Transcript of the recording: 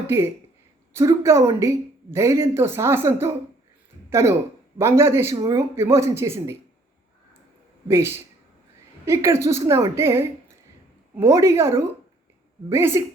చురుగ్గా ఉండి ధైర్యంతో సాహసంతో తను బంగ్లాదేశ్ విమోచన చేసింది. బేష్. ఇక్కడ చూసుకున్నామంటే మోడీ గారు బేసిక్.